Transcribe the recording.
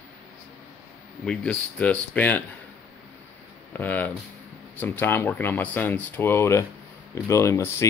We just spent some time working on my son's Toyota. We built him a C.